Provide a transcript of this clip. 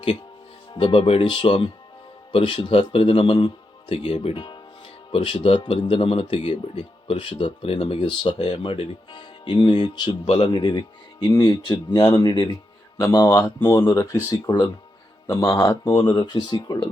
ದಬ್ಬಬೇಡಿ ಸ್ವಾಮಿ. ಪರಿಶುದ್ಧಾತ್ಮರಿಂದ ನಮ್ಮನ್ನು ತೆಗೆಯಬೇಡಿ. ಪರಿಶುದ್ಧಾತ್ಮರಿಂದ ನಮ್ಮನ್ನು ತೆಗೆಯಬೇಡಿ. ಪರಿಶುದ್ಧಾತ್ಮರೇ, ನಮಗೆ ಸಹಾಯ ಮಾಡಿರಿ. ಇನ್ನೂ ಹೆಚ್ಚು ಬಲ ನೀಡಿರಿ, ಇನ್ನೂ ಹೆಚ್ಚು ಜ್ಞಾನ ನೀಡಿರಿ, ನಮ್ಮ ಆತ್ಮವನ್ನು ರಕ್ಷಿಸಿಕೊಳ್ಳಲು, ನಮ್ಮ ಆತ್ಮವನ್ನು ರಕ್ಷಿಸಿಕೊಳ್ಳಲು.